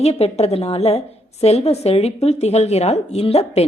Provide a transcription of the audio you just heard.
பெற்றதுனால செல்வ செழிப்பில் திகழ்கிறாள் இந்த பெண்.